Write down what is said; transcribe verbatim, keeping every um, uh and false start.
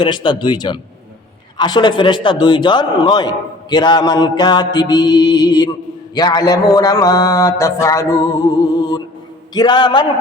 ফেরেশতা দুইজন। আসলে ফেরেশতা দুইজন নয়। কিরামান কাতিবিন ইয়ালামুনা মা তাফআলুন। কিরামান।